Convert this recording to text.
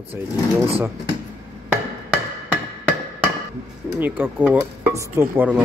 Соединился. Никакого стопорного.